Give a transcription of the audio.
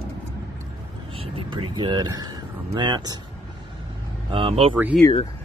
Should be pretty good on that. Over here,